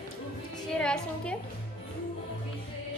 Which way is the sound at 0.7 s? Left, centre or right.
Centre.